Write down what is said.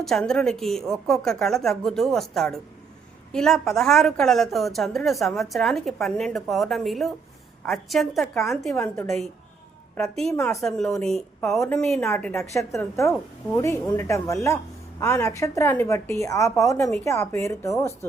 చంద్రునికి ఒక్కొక్క కళ తగ్గుతూ వస్తాడు. ఇలా 16 కళలతో చంద్రుడు సంవత్సరానికి 12 పౌర్ణమిలు అత్యంత కాంతివంతుడై ప్రతి మాసంలోని పౌర్ణమి నాటి నక్షత్రంతో కూడి ఉండటం వల్ల ఆ నక్షత్రాన్ని బట్టి ఆ పౌర్ణమికి ఆ పేరుతో వస్తుంది.